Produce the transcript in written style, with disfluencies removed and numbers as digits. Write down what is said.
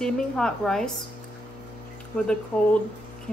Steaming hot rice with a cold.